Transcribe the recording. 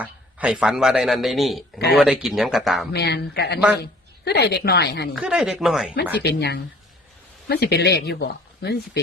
ให้ฝันว่าได้นั่นได้นี่หรือว่าได้กินหยังก็ตาม แม่นก็อันนี้คือได้เด็กน้อยค่ะนี่ คือได้เด็กน้อย มันสิเป็นหยัง มันสิเป็นเลขอยู่บ่มันสิเป็น